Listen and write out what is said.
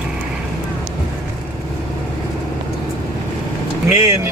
Ngeni.